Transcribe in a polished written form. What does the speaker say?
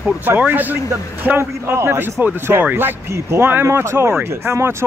By peddling the Tory I've never supported the Tories. Black people Why am I Tory? Wages. How am I Tory?